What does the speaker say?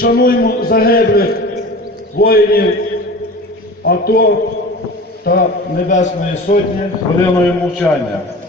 Шануємо загиблих воїнів АТО та Небесної Сотні хвилиною мовчання.